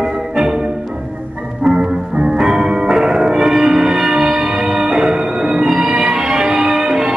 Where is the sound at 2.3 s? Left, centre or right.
Centre.